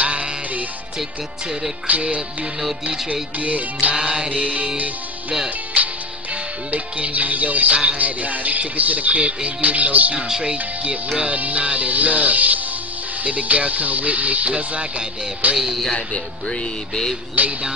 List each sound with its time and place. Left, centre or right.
0.0 s music: right
1.9 s music: right
3.9 s music: right
4.3 s music: right
9.2 s music: right
9.7 s music: right
10.1 s speech: right
10.5 s music: right
11.2 s music: right
15.4 s music: right
17.4 s music: right